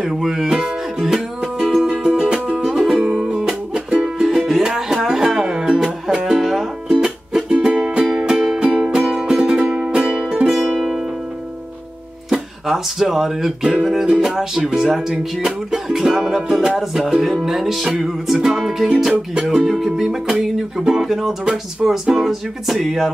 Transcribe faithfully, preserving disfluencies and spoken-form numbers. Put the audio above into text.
With you. Yeah. I started giving her the eye, she was acting cute, climbing up the ladders, not hitting any chutes. If I'm the king of Tokyo, you could be my queen. You could walk in all directions for as far as you could see. I